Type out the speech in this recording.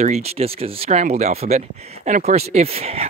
Each disc is a scrambled alphabet. And of course, if